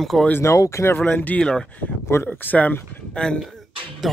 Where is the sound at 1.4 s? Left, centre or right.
Centre.